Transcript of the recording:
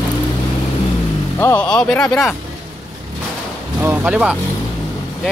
Oh, bira, bira. Oh, kaliwa.